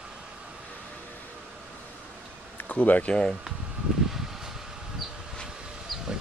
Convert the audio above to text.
Cool backyard. Like